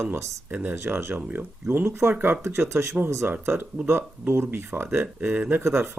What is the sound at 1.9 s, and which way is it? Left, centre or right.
Speech, right.